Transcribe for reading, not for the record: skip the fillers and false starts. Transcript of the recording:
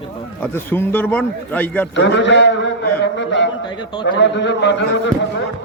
আচ্ছা, Sundarban tiger. Tiger power.